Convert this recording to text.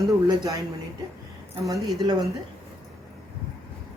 வந்து உள்ளே ஜாயின் பண்ணிவிட்டு நம்ம வந்து இதில் வந்து.